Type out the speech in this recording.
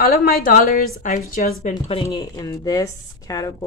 All of my dollars, I've just been putting it in this category.